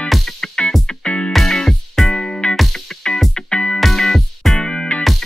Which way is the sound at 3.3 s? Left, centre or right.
Left.